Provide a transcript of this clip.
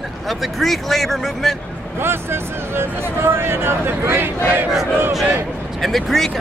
Of the Greek labor movement. Kostas is a historian of the Greek labor movement. And the Greek